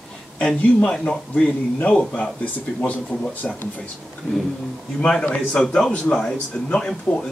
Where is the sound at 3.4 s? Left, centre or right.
Left.